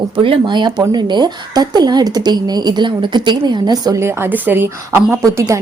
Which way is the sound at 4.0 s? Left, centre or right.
Right.